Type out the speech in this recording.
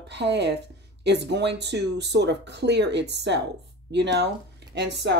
Path is going to sort of clear itself, you know? And so